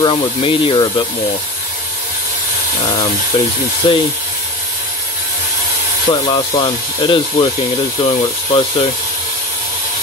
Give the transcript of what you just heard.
Around with media a bit more. But as you can see, it's like last one, it is working, it is doing what it's supposed to.